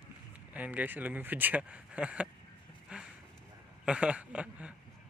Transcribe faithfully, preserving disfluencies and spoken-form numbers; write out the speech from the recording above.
Ayan guys, lumipad siya.